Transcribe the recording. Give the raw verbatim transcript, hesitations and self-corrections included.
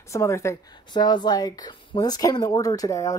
some other thing. So I was like, when this came in the order today, I was